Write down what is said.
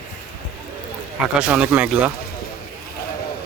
আকাশ অনেক মেঘলা।